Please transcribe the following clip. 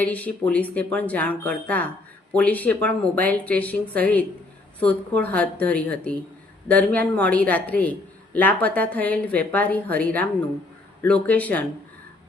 GIDC પોલીસને પણ જાણ કરતા પોલીસે પણ મોબાઈલ ટ્રેસિંગ સહિત શોધખોળ હાથ ધરી હતી. દરમિયાન મોડી રાત્રે લાપતા થયેલ વેપારી હરિરામનું લોકેશન.